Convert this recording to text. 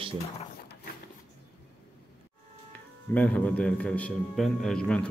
Başlayalım. Merhaba değerli kardeşlerim, ben Ercüment.